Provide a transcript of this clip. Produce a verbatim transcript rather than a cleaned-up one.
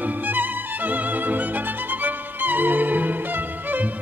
(no speech)